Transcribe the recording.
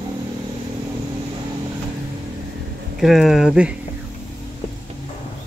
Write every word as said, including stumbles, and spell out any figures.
Grabe.